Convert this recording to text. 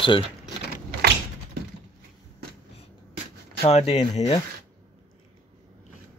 To tidy in here.